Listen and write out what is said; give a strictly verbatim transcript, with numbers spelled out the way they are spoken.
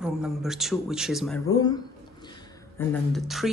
Room number two, which is my room, and then the three.